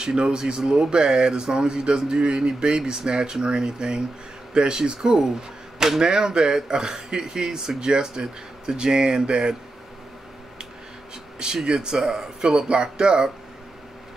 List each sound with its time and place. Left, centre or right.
0.0 s speech: right
4.9 s speech: centre
11.3 s speech: right